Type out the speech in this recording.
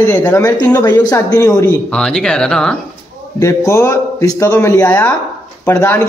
देगा, मेरे तीनों भाइयों की शादी नहीं हो रही। हाँ जी कह रहा था। हाँ देखो रिश्ता तो मैं ले आया, प्रधान।